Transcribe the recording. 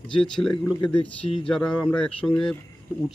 যে ছেলেগুলোকে দেখছি, যারা আমরা একসঙ্গে।